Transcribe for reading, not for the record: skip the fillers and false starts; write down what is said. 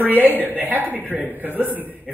Creative. They have to be creative because, listen, if